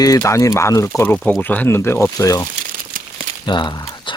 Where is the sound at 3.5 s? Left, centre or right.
Left.